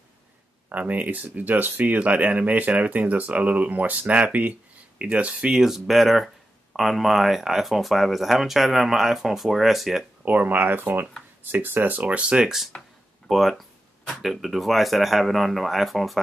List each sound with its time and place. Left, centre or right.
0.7 s speech: right
5.6 s speech: centre
10.2 s speech: right
12.0 s speech: centre
13.3 s speech: centre